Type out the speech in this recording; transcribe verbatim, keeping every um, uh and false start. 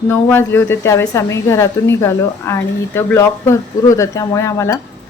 नऊ वाजले होते त्यावेळेस आम्ही घरातून निघालो आणि इथं ब्लॉक भरपूर होता, त्यामुळे आम्हाला.